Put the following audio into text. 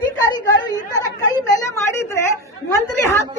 ಅಧಿಕಾರಿಗಳು ಈ ತರ ಕೈ ಮೇಲೆ ಮಾಡಿದ್ರೆ ಮಂತ್ರಿ ಹಾಕ್ತಿ.